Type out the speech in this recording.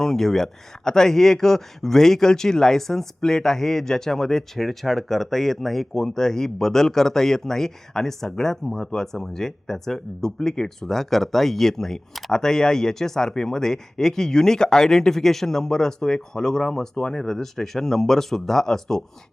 घेऊयात. आता ही एक व्हेकलची लायसन्स प्लेट आहे, ज्याच्यामध्ये छेडछाड करता येत नाही, कोणताही बदल करता येत नाही आणि सगळ्यात महत्त्वाचं म्हणजे त्याचं डुप्लिकेटसुद्धा करता येत नाही. आता या HSRPमध्ये एक unique identification number असतो, एक हॉलोग्राम असतो आणि रजिस्ट्रेशन नंबरसुद्धा असतो.